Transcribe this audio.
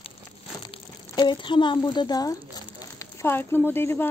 Evet, hemen burada da farklı modeli var.